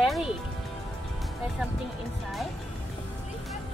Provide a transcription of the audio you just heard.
Berry. There's something inside.